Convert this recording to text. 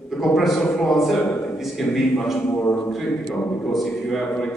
The compressor flow uncertainty, this can be much more critical because if you have, for